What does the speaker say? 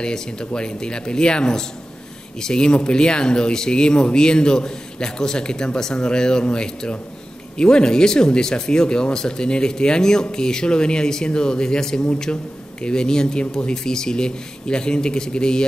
Área 140, y la peleamos, y seguimos peleando, y seguimos viendo las cosas que están pasando alrededor nuestro. Y bueno, y eso es un desafío que vamos a tener este año, que yo lo venía diciendo desde hace mucho, que venían tiempos difíciles y la gente que se creía.